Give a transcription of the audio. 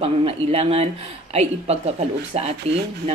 Pangangailangan ay ipagkakaloob sa atin.